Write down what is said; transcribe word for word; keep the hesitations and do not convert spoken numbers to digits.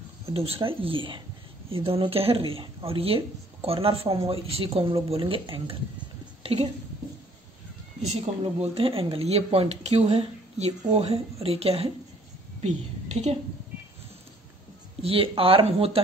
और दूसरा ये है, ये दोनों क्या है, रे है, और ये कॉर्नर फॉर्म हुआ, इसी को हम लोग बोलेंगे एंगल, ठीक है, इसी को हम लोग बोलते हैं एंगल। ये पॉइंट Q है, ये O है और ये क्या है, P है, ठीक है। ये आर्म होता।